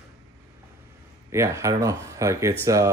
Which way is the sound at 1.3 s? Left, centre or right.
Centre.